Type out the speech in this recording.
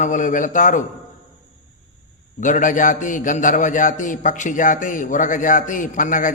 వెళతారు. గరుడ జాతి, గంధర్వ జాతి, పక్షి జాతి, ఉరగ జాతి, పన్నగ.